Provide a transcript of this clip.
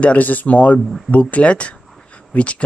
There is a small booklet which